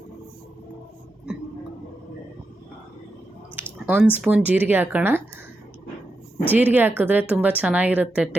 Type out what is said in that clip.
ಒಂದು ಸ್ಪೂನ್ ಜೀರಿಗೆ ಹಾಕೋಣ. ಜೀರಿಗೆ ಹಾಕಿದ್ರೆ ತುಂಬ ಚೆನ್ನಾಗಿರುತ್ತೆ.